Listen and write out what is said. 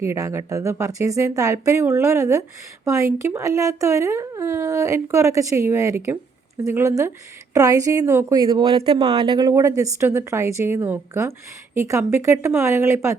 ഇടാം കേട്ടോ. അത് പർച്ചേസ് ചെയ്യാൻ താല്പര്യമുള്ളവരത് വാങ്ങിക്കും, അല്ലാത്തവർ എൻക്വയറൊക്കെ ചെയ്യുമായിരിക്കും. നിങ്ങളൊന്ന് ട്രൈ ചെയ്ത് നോക്കൂ. ഇതുപോലത്തെ മാലകൾ കൂടെ ജസ്റ്റ് ഒന്ന് ട്രൈ ചെയ്ത് നോക്കുക. ഈ കമ്പിക്കെട്ട് മാലകൾ ഇപ്പോൾ.